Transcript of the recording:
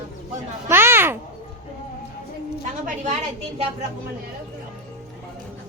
மா. தங்கப்பாடி வாடா, தீனி சாப்பிட்ற பொங்கல்.